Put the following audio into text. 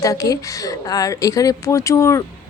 থাকে। আর এখানে প্রচুর।